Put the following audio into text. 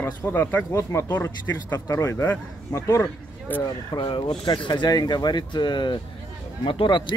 Расхода. А так вот мотор 402, да? Мотор, вот как хозяин говорит, мотор отличный.